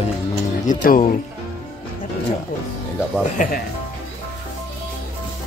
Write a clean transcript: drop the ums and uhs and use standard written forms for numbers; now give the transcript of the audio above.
Ini gitu. Ya, nggak apa-apa.